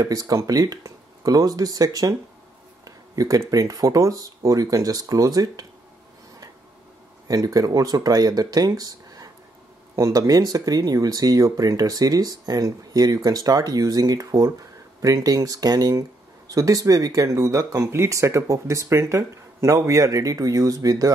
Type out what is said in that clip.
Is complete. Close this section. You can print photos or you can just close it, and you can also try other things. On the main screen you will see your printer series, and here you can start using it for printing, scanning. So this way we can do the complete setup of this printer. Now we are ready to use with the